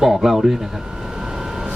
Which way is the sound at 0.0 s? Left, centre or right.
Centre.